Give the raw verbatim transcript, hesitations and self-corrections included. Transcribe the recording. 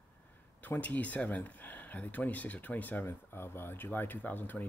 twenty-seventh, I think twenty-sixth or twenty-seventh of uh, July two thousand twenty.